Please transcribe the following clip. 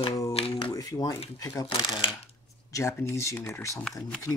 So if you want, you can pick up like a Japanese unit or something. You can